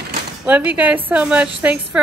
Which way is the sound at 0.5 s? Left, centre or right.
Centre.